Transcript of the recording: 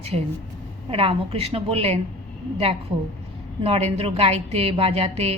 রামকৃষ্ণ বললেন, দেখো, নরেন্দ্র গাইতে বাজাতে।